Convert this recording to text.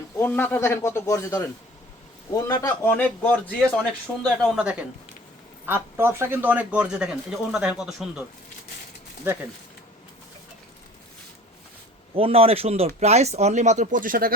ওড়নাটা দেখেন কত গর্জে, ধরেন ওড়নাটা অনেক গর্জিয়াস, অনেক সুন্দর একটা ওড়না দেখেন। আর টপসটা কিন্তু অনেক গর্জে দেখেন, এই যে ওড়না দেখেন কত সুন্দর, দেখেন ওড়না অনেক সুন্দর। প্রাইস অনলি মাত্র 2500 টাকা।